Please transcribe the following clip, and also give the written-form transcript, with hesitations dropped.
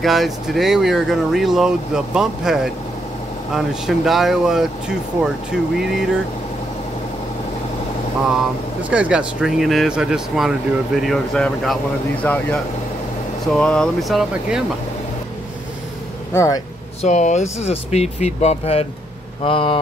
Guys, today we are going to reload the bump head on a Shindaiwa 242 weed eater. This guy's got string in his. I just wanted to do a video because I haven't got one of these out yet. So let me set up my camera. Alright, so this is a speed feed bump head.